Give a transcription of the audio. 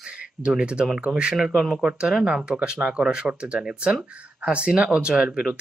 দুর্নীতি দমন কমিশনের কর্মকর্তারা নাম প্রকাশ না করার শর্তে জানিয়েছেন, হাসিনা ও জয়ার বিরুদ্ধে।